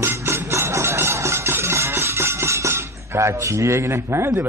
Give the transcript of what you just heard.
Gaji ngene.